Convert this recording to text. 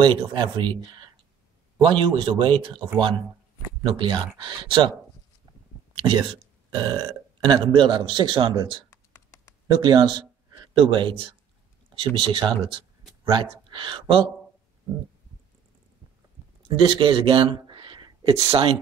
Weight of every 1U is the weight of one nucleon. So if you have an atom built out of 600 nucleons, the weight should be 600, right? Well, in this case again, it's